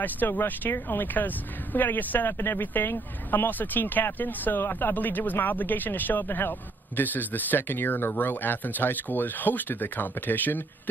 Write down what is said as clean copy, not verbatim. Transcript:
I still rushed here only because we got to get set up and everything. I'm also team captain, so I believed it was my obligation to show up and help. This is the second year in a row Athens High School has hosted the competition.